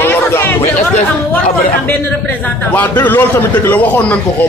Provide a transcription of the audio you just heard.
Mais est-ce que Warul am benn représentant. Waaw, dëgg loolu tamit dëgg la, waxoon nañ ko.